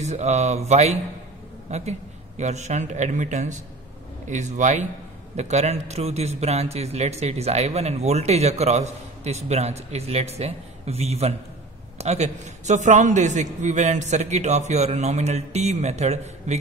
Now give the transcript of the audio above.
Y. Okay, your shunt admittance is Y. The current through this branch is, let's say it is I1, and voltage across this branch is, let's say, V1. Okay, so from this equivalent circuit of your nominal T method, we